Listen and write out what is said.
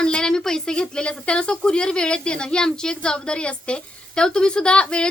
Online आम्ही पैसे घेतलेले असतात, त्यांना सुद्धा कुरिअर वेळेत देणं ही आमची एक जबाबदारी असते. त्यामुळे तुम्ही सुद्धा वेळेत.